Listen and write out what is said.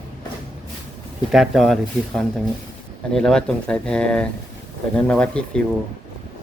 ที่การ์ดจอหรือ T-con ตรงนี้ อันนี้เราวัดตรงสายแพรจากนั้นมาวัดที่ฟิวส์